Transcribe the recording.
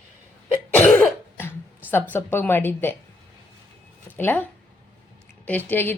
ಸಪ್ಪ ಸಪ್ಪಾಗಿ ಮಾಡಿದ್ದೆ ಇಲ್ಲ, ಟೇಸ್ಟಿಯಾಗಿ.